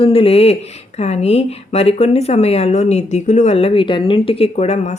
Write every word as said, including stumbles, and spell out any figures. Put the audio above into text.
కానీ మరికొన్ని సమయాల్లో నీ దిగులు వల్ల వీటన్నింటికి కూడా.